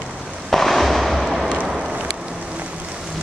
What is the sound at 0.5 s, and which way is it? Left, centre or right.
Fireworks, centre.